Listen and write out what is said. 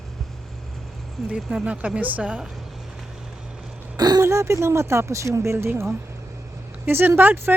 Dito na kami sa malapit nang matapos yung building, oh. Wir sind bald.